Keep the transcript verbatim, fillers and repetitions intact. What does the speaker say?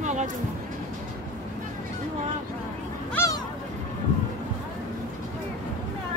가지마. 일로 와.